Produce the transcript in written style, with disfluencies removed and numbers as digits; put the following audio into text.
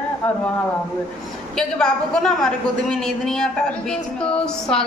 और वहाँ बाबू है, क्योंकि बाबू को ना हमारे गोदी में नींद नहीं आता और बीच में। स्वागत।